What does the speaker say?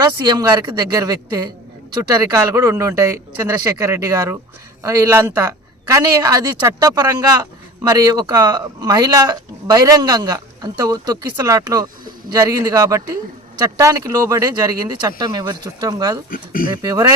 CM గారికి దగ్గర వ్యక్తే, చుట్టరికాలు కూడా ఉండి ఉంటాయి చంద్రశేఖర్ రెడ్డి గారు ఇలా అంతా. కానీ అది చట్టపరంగా మరి ఒక మహిళ బహిరంగంగా అంత తొక్కిసలాట్లో జరిగింది కాబట్టి చట్టానికి లోబడే జరిగింది. చట్టం ఎవరి చుట్టం కాదు. రేపు ఎవరైనా.